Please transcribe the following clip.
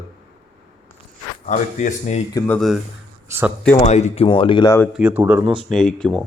ആ വ്യക്തിയെ സ്നേഹിക്കുന്നത് സത്യമായിരിക്കുമോ, അല്ലെങ്കിൽ ആ വ്യക്തിയെ തുടർന്നും സ്നേഹിക്കുമോ?